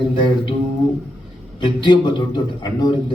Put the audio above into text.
ಹಿಡಿದು ಪ್ರತಿಯೊಬ್ಬ ದೊಡ್ಡ ದೊಡ್ಡ ಅಣ್ಣವರಿಂದ.